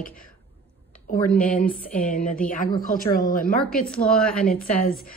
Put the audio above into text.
Ordinance in the agricultural and markets law, and it says